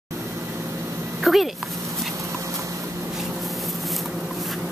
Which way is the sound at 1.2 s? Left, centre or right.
Centre.